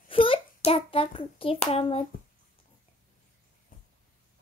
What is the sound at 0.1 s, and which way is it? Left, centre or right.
Hands, left.